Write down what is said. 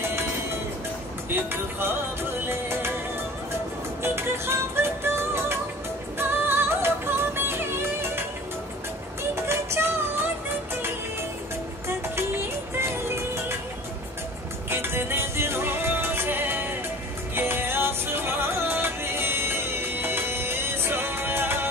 एक ख्वाब ले, एक ख्वाब तो आँखों में है, एक चांद के तकिए तले। कितने दिनों से ये आसमां भी सोया।